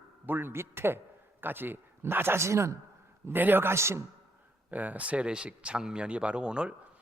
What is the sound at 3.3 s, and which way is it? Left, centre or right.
Speech, right.